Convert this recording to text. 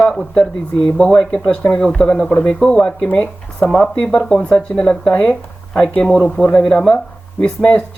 उत्तर दीजिए. ಬಹು ಆಯ್ಕೆ ಪ್ರಶ್ನೆಗಳಿಗೆ ಉತ್ತರವನ್ನು ಕೊಡಬೇಕು. वाक्य में समाप्ति पर कौन सा चिन्ह लगता है? ಆಯ್ಕೆ 3 ಪೂರ್ಣ ವಿರಾಮ, ವಿಸ್ಮಯ.